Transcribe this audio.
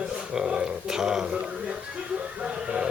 다.